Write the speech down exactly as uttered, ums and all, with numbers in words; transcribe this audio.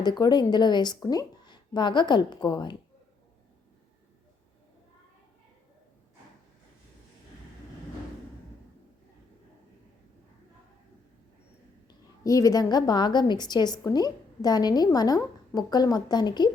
అది కూడా ఇందులో వేసుకుని బాగా కలుపుకోవాలి. ఈ విధంగా బాగా మిక్స్ చేసుకుని దానిని మనం ముక్కలు మొత్తానికి.